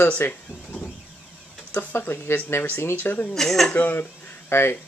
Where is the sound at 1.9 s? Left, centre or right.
Left.